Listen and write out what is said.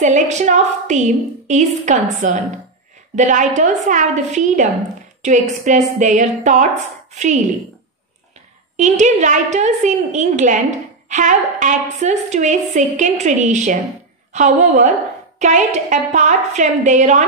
Selection of theme is concerned. The writers have the freedom to express their thoughts freely. Indian writers in England have access to a second tradition. However, quite apart from their own.